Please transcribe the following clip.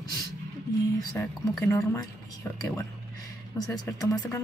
Y, o sea, como que normal. Dije, ok, bueno, no se despertó más temprano.